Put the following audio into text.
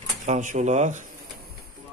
Tanış olaq.